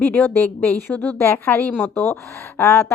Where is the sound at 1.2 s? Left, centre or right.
Left.